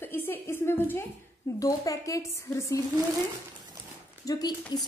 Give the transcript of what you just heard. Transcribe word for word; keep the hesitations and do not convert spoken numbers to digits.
तो इसे इसमें मुझे दो पैकेट्स रिसीव हुए हैं जो कि इस।